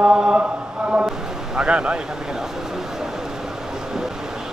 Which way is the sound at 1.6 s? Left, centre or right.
Centre.